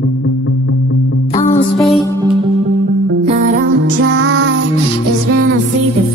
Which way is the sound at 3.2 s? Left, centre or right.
Right.